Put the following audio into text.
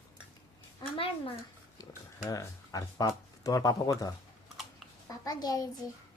আমার মা। হ্যাঁ, আর তোমার পাপা কোথা? পাপা গ্যারেজে।